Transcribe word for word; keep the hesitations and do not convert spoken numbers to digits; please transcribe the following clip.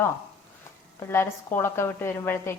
പിള്ളേർ സ്കൂളൊക്കെ വിട്ട് വരുമ്പോഴത്തേക്ക്.